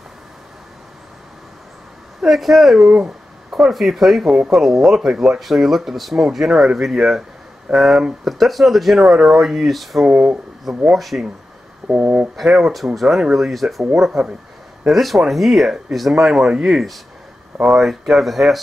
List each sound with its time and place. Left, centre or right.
2.2 s speech: centre
5.4 s speech: centre
10.0 s speech: right
10.9 s speech: centre
11.9 s speech: right
12.5 s speech: centre